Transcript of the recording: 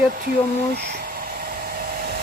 Yatıyormuş.